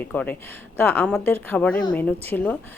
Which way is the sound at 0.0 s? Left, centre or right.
Centre.